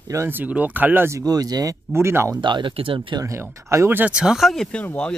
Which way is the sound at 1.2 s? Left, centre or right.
Right.